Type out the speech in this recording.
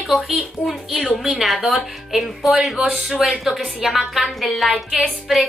Cogí un iluminador en polvo suelto que se llama Candlelight, que es